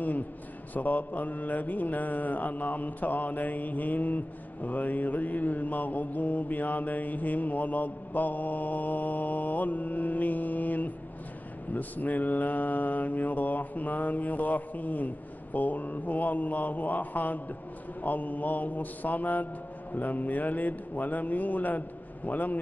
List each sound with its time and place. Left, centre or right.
0.7 s mantra: left